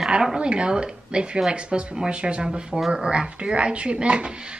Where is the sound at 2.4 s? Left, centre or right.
Centre.